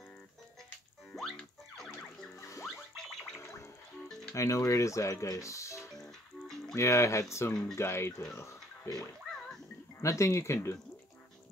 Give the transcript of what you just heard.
I know where it is at, guys. Yeah, I had some guide. Yeah. Nothing you can do.